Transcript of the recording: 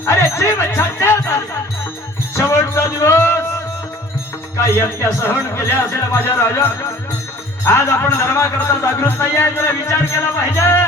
अरे जीव छात्यात आली. शेवटचा दिवस काय यातना सहन केल्या असेल माझ्या राजा. आज आपण धर्माकरता जागृत नाही आहे, जरा विचार केला पाहिजे.